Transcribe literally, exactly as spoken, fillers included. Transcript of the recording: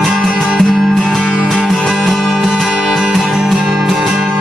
(no speech)